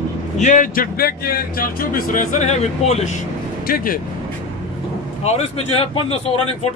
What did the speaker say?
ये jet black के 424 razor है विद पॉलिश, ठीक है। और इसमें जो है 1500 रनिंग फुट।